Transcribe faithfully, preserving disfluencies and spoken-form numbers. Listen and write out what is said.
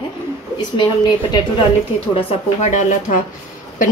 इसमें हमने पोटैटो डाले थे, थोड़ा सा पोहा डाला था।